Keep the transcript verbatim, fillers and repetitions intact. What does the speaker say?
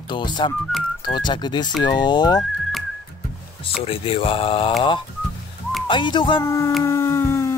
島さん到着ですよ。それではアイドガン。